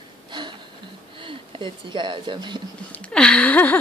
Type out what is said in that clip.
你隻指甲又喺上面。